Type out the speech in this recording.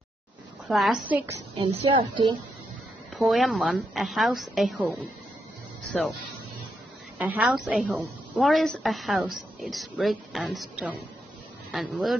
Class 6 NCERT, Poem 1, A House, a Home. So, a house, a home. What is a house? It's brick and stone and wood.